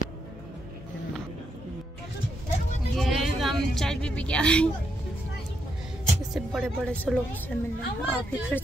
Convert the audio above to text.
ये हम चाय भी पी के आए। इससे बड़े बड़े से लोग से मिलने अभी फिर।